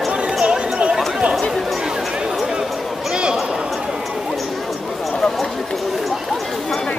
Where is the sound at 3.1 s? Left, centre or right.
Right.